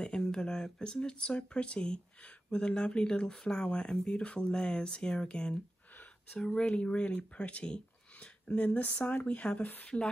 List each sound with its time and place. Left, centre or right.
0.0 s speech: centre